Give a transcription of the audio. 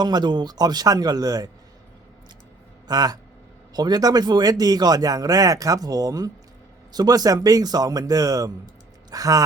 ต้องมาดูoption ก่อนเลย อ่ะ ผมจะตั้งเป็น Full HD ก่อนอย่างแรกครับผม Super Sampling 2 เหมือนเดิม High.